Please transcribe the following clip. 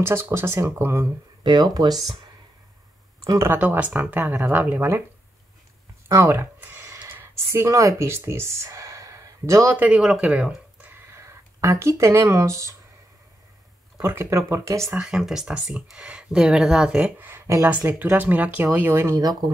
Muchas cosas en común. Veo pues un rato bastante agradable, ¿vale? Ahora, signo de Piscis. Yo te digo lo que veo. Aquí tenemos... ¿Por qué? ¿Pero por qué esta gente está así? De verdad, ¿eh? En las lecturas, mira que hoy he venido con